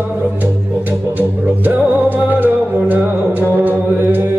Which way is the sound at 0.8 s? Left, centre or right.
Right.